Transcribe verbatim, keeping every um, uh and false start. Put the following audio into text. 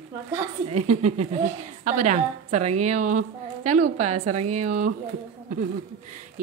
Makasih. Apa dang? Sarangeo. Jangan lupa sarangeo. Iya, iya.